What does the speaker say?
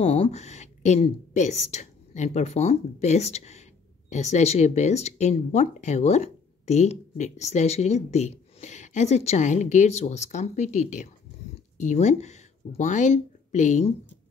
In best and perform best slash best in whatever they did slash they. As a child, Gates was competitive even while playing.